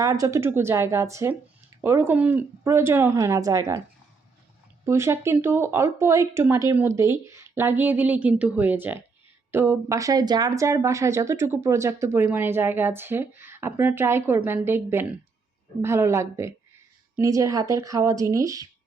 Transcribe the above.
যতটুকু জায়গা আছে ওরকম প্রয়োজনও হয় না জায়গার। পুঁইশাক কিন্তু অল্প একটু মাটির মধ্যেই লাগিয়ে দিলেই কিন্তু হয়ে যায়। তো বাসায় যার যার বাসায় যতটুকু পর্যাপ্ত পরিমাণে জায়গা আছে আপনারা ট্রাই করবেন, দেখবেন ভালো লাগবে। নিজের হাতের খাওয়া জিনিস।